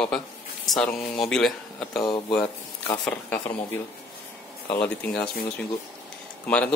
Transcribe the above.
Apa? Sarung mobil ya, atau buat cover mobil kalau ditinggal seminggu-seminggu. Kemarin tuh.